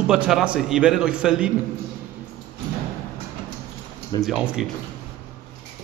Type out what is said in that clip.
Super Terrasse, ihr werdet euch verlieben, wenn sie aufgeht.